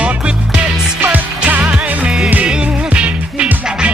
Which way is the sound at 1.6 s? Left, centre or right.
Right.